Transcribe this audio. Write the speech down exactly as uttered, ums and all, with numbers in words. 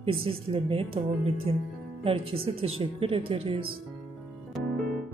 Bizi izlemeye devam edin. Herkese teşekkür ederiz.